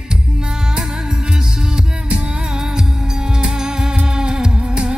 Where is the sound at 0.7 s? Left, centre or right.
Centre.